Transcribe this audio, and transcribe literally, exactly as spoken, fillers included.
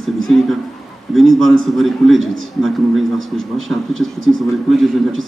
Biserică. Veniți barem să vă reculegeți, dacă nu veniți la slujbă, așa, treceți puțin să vă reculegeți lângă aceste